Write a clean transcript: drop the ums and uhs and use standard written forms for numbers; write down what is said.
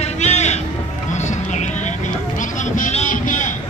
ما شاء الله عليكم. رقم 3.